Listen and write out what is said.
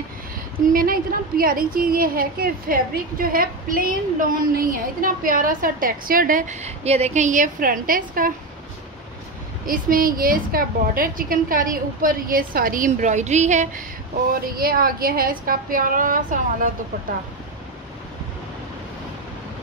इनमें ना इतना प्यारी चीज़ ये है कि फैब्रिक जो है प्लेन लॉन नहीं है, इतना प्यारा सा टेक्सचर्ड है। ये देखें, ये फ्रंट है इसका, इसमें ये इसका बॉर्डर चिकनकारी, ऊपर ये सारी एम्ब्रॉयडरी है और ये आ गया है इसका प्यारा सा वाला दुपट्टा।